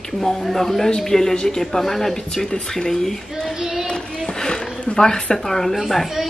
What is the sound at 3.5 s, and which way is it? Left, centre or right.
Child singing, centre.